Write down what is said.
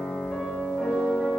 (no speech)